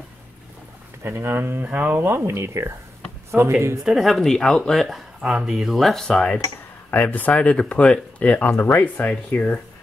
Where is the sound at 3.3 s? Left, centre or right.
Right.